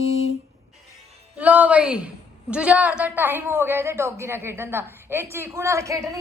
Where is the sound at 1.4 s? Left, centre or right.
Centre.